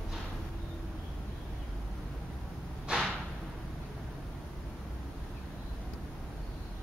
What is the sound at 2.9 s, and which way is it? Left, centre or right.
Whip, centre.